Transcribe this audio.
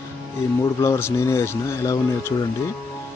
ఈ మూడు ఫ్లవర్స్ నేనే వేసిన, ఎలా ఉన్నాయో చూడండి.